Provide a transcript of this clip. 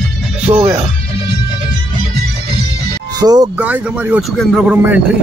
सो गया। So guys हमारी हो चुकी है इंदिरापुरम में एंट्री।